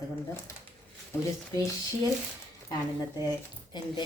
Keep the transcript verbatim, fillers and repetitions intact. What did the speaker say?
അതുകൊണ്ട് ഒരു സ്പെഷ്യൽ ആണ് ഇന്നത്തെ എന്റെ.